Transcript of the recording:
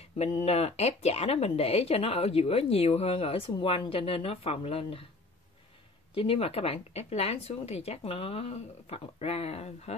Mình ép chả đó, mình để cho nó ở giữa nhiều hơn ở xung quanh cho nên nó phồng lên. Chứ nếu mà các bạn ép láng xuống thì chắc nó phồng ra hết.